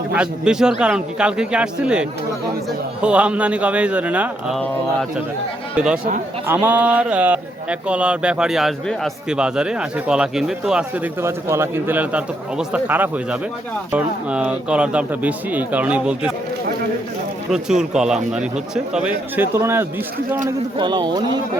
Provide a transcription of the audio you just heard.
আজ বেশি হওয়ার কারণ কি? কালকে কি আসছিলে? ও, আমদানি কবে এই জন্য না? ও আচ্ছা আচ্ছা। দর্শক, আমার এক কলার ব্যাপারী আসবে আজকে বাজারে, আসে কলা কিনবে। তো আজকে দেখতে পাচ্ছি কলা কিনতে গেলে তার তো অবস্থা খারাপ হয়ে যাবে, কারণ কলার দামটা বেশি, এই কারণেই বলতে প্রচুর কলা আমদানি হচ্ছে। তবে সে তুলনায় বৃষ্টির কারণে কিন্তু কলা অনেক।